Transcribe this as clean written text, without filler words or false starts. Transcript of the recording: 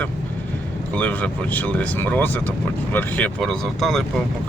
Коли вже почались морози, то верхи порозгортали по бокам.